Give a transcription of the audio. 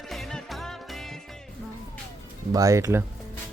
By એટલે.